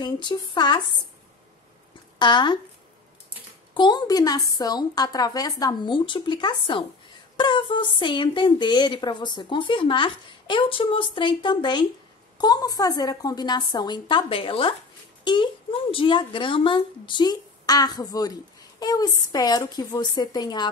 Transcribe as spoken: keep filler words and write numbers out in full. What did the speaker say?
Gente faz a combinação através da multiplicação. Para você entender e para você confirmar, eu te mostrei também como fazer a combinação em tabela e num diagrama de árvore. Eu espero que você tenha